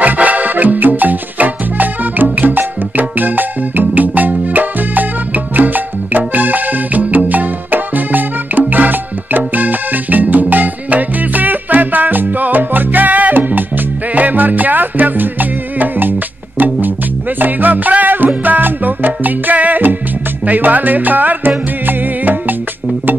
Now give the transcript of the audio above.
Si me quisiste tanto, ¿por qué te marchaste así? Me sigo preguntando, ¿y qué te iba a alejar de mí?